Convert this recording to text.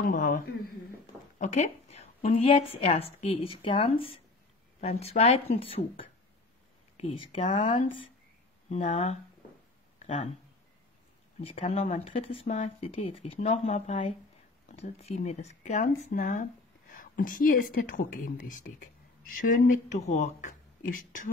Augenbraue. Okay? Und jetzt erst gehe ich ganz, beim zweiten Zug, gehe ich ganz nah ran. Und ich kann noch mal ein drittes Mal, seht ihr, jetzt gehe ich noch mal bei und so ziehe mir das ganz nah. Und hier ist der Druck eben wichtig. Schön mit Druck. Ich